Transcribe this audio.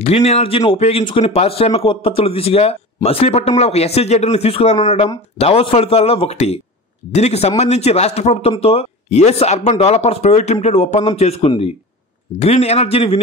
Green ఎనర్జీని ఉపయోగించుకుని పారిశ్రామిక ఉత్పత్తుల దిశగా మచిలీపట్నంలో ఒక ఎస్ఈజెడ్ను తీసుకురానుండడం దావోస్ ఫలితాల్లో ఒకటి. దీనికి సంబంధించి రాష్ట్ర ప్రభుత్వంతో Ace Urban Developers Private Limited ఒప్పందం చేసుకుంది. గ్రీన్ ఎనర్జీని